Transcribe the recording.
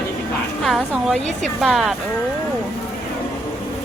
ค่ะ220 บาท โอ้